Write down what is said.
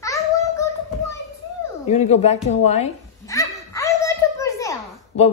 I want to go to Hawaii too. You want to go back to Hawaii? I want to go to Brazil. Well,